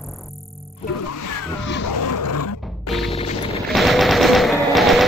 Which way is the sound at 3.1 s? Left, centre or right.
Centre.